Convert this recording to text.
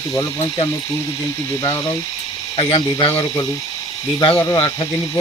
ଭଲ ପାଉଛି। ଆମ ପୁଅକୁ ଯେମିତି ବିବାହର ଆଜ୍ଞା ବିବାହଘର କଲୁ। ବିବାହଘର 8 ଦିନ ପରେ।